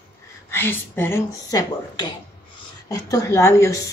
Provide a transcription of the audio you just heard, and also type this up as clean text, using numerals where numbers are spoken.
Ay, espérense porque estos labios.